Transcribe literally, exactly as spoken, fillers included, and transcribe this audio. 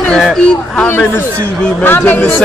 Man, High Maintenance T V, man. Just